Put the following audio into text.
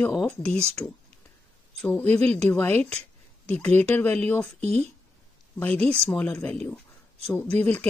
Of these two. So we will divide the greater value of E by the smaller value. So we will